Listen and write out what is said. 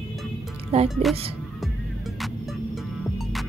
Like this.